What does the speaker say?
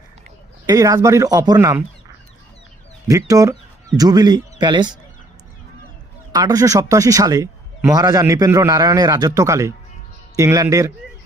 এই রাজবাড়ির অপর নাম Victor jubilee palace. 1887 সালে মহারাজা নৃপেন্দ্র নারায়ণের রাজত্বকালে ইংল্যান্ডের